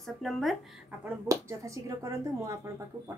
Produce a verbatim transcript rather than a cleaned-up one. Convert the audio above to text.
WhatsApp number. ଆପଣ book ଯଥାଶୀଘ୍ର କରନ୍ତୁ, ମୁଁ ଆପଣଙ୍କ ପାଖକୁ।